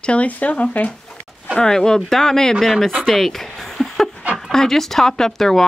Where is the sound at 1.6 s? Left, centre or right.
Centre.